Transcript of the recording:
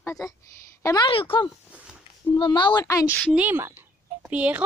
Warte. Herr Mario, komm. Wir bauen einen Schneemann. Wir